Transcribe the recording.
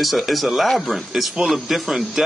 It's a labyrinth. It's full of different.